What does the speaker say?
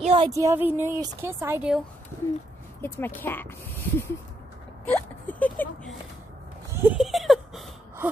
Eli, do you have a New Year's kiss? I do. It's my cat.